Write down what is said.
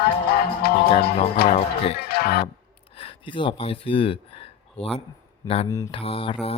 มีการร้องคาราโอเกะนะครับ ที่ต่อไปคือ วัดนันทารา